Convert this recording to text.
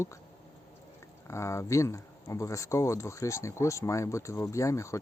Він обов'язково, двохрічний кущ, має бути в об'ємі хоч.